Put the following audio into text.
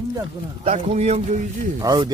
딱콩이 형 저기지. 아유.